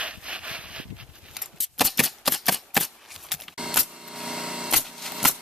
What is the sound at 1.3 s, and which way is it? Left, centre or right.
Shuffling cards, centre.